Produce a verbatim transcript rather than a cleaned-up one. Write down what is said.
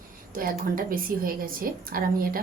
তো এক ঘন্টার বেশি হয়ে গেছে, আর আমি এটা।